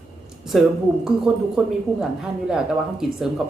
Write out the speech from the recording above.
เสริมภูมิ คือคนทุกคนมีภูมิต้านทานอยู่แล้ว แต่ว่าเฮากินเสริมเข้า